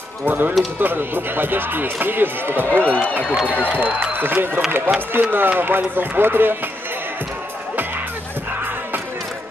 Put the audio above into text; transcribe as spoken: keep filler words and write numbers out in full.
Вон, у Илюхи тоже группа поддержки есть. Не вижу, что там было, и опять пропускал. К сожалению, пропускал. Барспин на маленьком квотре.